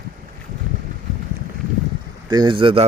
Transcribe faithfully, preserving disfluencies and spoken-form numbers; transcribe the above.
Denizde daha.